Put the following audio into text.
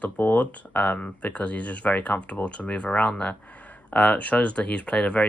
The board, because he's just very comfortable to move around there. Shows that he's played a very